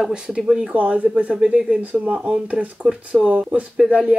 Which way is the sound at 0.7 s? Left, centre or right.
Right.